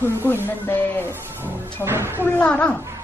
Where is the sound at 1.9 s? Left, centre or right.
Right.